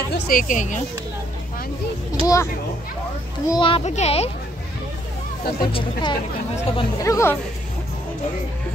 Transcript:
तो सेक है यहाँ। बुआ वो वहाँ पे क्या है? उसको बंद रुको।